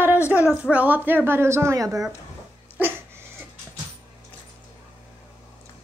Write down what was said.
I was gonna throw up there, but it was only a burp.